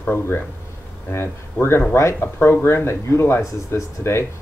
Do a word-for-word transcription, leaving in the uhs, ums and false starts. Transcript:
Program. And we're gonna write a program that utilizes this today.